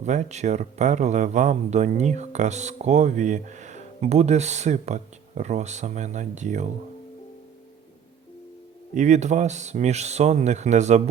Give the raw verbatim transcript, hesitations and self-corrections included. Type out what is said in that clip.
Вечір перли вам до ніг казкові буде сипать росами наділ. І від вас між сонних незабутніх.